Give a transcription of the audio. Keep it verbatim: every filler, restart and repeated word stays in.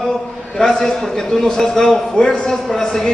Gracias porque tú nos has dado fuerzas para seguir.